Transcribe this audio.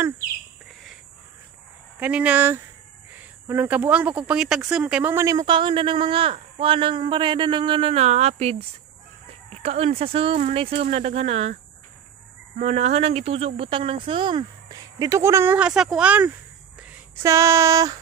Kanina unang kabuang pa kog pangitag sum kay mao man ni mukaon na ng mga kuan ng bareda ng nga na aphids. Ikaon sa sum, nay sum na daghan na. Mo na ang gituzo og butang ng sum. Dito ko nanguha sa kuan. Sa.